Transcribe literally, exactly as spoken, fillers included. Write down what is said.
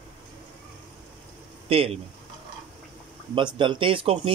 तेल में। बस डलते इसको।